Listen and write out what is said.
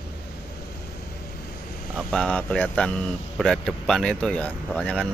Apa kelihatan berat depan itu ya, soalnya kan.